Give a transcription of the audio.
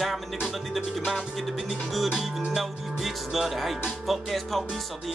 Dime and nickel, I need to be mine, we get to be nicking good, even though these bitches love to hate. Fuck ass police, all the